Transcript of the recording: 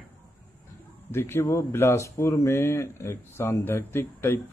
देखिए, वो बिलासपुर में एक सांकेतिक टाइप।